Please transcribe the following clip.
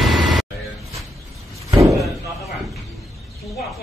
老板，通话。